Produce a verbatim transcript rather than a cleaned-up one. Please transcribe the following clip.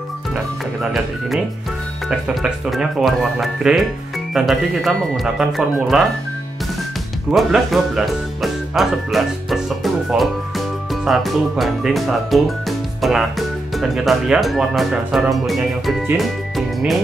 Nah, bisa kita lihat di sini tekstur-teksturnya keluar warna grey. Dan tadi kita menggunakan formula dua belas dua belas plus A sebelas plus sepuluh volt satu banding satu setengah. Dan kita lihat warna dasar rambutnya yang virgin ini.